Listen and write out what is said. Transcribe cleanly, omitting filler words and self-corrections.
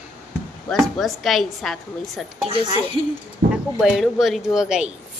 બસ બસ guys, હાથમાં સટકી જશે. આખું બૈણું ભરી જુઓ ગાઈસ.